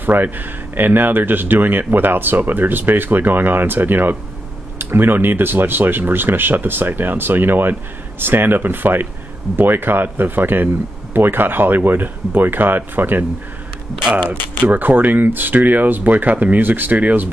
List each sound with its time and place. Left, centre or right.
0.0 s speech: right
14.2 s speech: left
14.7 s speech: right